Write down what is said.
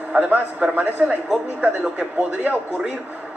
Además, permanece la incógnita de lo que podría ocurrir.